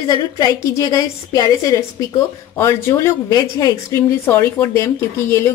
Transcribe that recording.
ज़रूर ट्राई कीजिएगा इस प्यारे से रेसिपी को। और जो लोग वेज है extremely sorry for them, क्योंकि ये लोग